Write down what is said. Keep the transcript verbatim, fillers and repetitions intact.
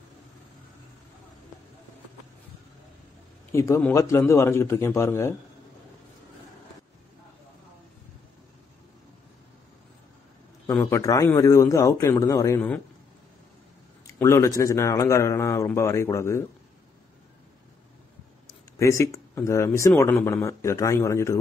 இப்போ முகத்துலேருந்து வரைஞ்சிக்கிட்டு இருக்கேன் பாருங்கள். நம்ம இப்போ டிராயிங் வரைகிறது வந்து அவுட்லைன் மட்டும்தான் வரையணும். உள்ளே உள்ள சின்ன சின்ன அலங்கார வேலைலாம் ரொம்ப வரையக்கூடாது. பேசிக் அந்த மிஷின் ஓட்டணும். இப்போ நம்ம இதை டிராயிங் வரைஞ்சிட்டு.